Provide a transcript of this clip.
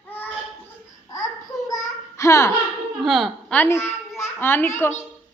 हा हा आणि आणि?